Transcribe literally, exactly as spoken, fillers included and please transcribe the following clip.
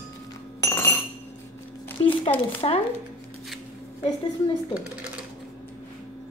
Pizca de sal. Este es un stevia.